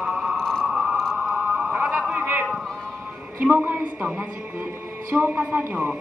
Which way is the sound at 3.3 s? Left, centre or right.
Right.